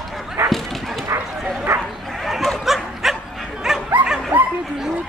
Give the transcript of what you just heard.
On fait de l'eau.